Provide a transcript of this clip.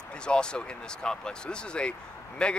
is also in this complex. So this is a mega